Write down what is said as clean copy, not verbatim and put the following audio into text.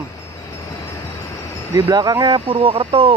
Di belakangnya Purwokerto.